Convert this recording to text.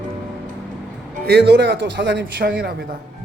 이 노래가 또 사장님 취향이랍니다.